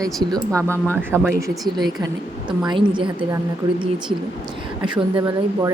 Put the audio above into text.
ছিল, বাবা মা সবাই এসেছিলো এখানে, তো মাই নিজে হাতে রান্না করে দিয়েছিল। আর সন্ধ্যাবেলায় বর।